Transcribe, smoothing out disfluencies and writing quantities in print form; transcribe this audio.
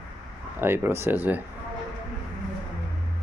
Aí pra vocês verem.